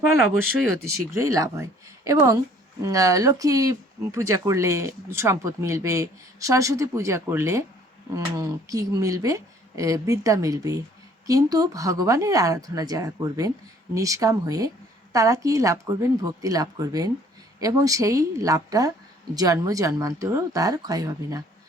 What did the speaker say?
ফল অবশ্যই অতি শীঘ্রই লাভ হয়। এবং লক্ষ্মী পূজা করলে সম্পদ মিলবে, সরস্বতী পূজা করলে কি মিলবে? বিদ্যা মিলবে। কিন্তু ভগবানের আরাধনা যারা করবেন নিষ্কাম হয়ে, তারা কি লাভ করবেন? ভক্তি লাভ করবেন, এবং সেই লাভটা জন্ম জন্মান্তরও তার ক্ষয় হবে না।